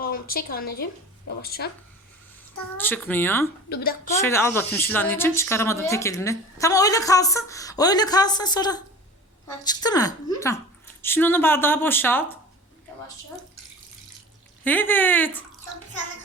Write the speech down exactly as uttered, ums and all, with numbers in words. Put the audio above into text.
Tamam, çek anneciğim. Yavaşça. Çıkmıyor. Dur bir dakika. Şöyle al bakayım şöyle anneciğim. Çıkaramadım tek elimle. Tamam, öyle kalsın. Öyle kalsın sonra. Çıktı mı? Tamam. Şimdi onu bardağa boşalt. Yavaşça. Evet.